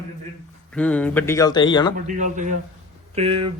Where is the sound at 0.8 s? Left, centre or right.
Centre.